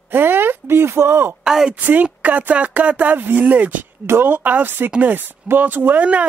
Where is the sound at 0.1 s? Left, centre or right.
Right.